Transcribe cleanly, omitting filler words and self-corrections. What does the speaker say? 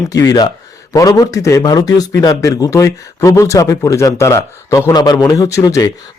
কিউইরা। পরবর্তীতে ভারতীয় স্পিনারদের গুঁতোয় প্রবল চাপে পড়ে যান তারা। তখন আবার মনে হচ্ছিল যে